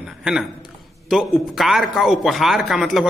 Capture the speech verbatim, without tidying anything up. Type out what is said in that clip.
है ना। तो उपकार का उपहार का मतलब।